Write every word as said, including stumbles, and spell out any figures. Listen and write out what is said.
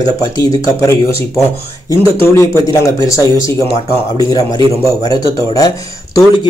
பற்றி இதுக்கப்புறம் யோசிப்போம், இந்த தோல்வியை பற்றி நாங்கள் பெருசாக யோசிக்க மாட்டோம் அப்படிங்கிற மாதிரி ரொம்ப வருத்தத்தோட தோல்விக்கு.